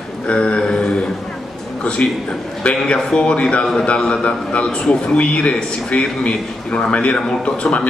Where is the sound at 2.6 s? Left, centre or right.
Left.